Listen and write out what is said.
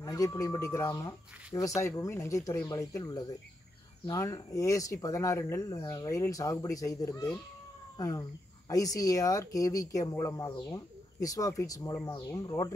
நஞ்சை புளியம்பட்டி கிராமம், விவசாய பூமி நஞ்சைத்துறையம்பாளையத்தில் உள்ளது. நான் AST 16 நெல் வயலில் சாகுபடி செய்திருந்தேன். ICAR KVK மூலமாகவும் விஸ்வா ஃபீட்ஸ் மூலமாகவும் ரோட்டரி.